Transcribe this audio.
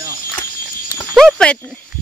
Búp bệt.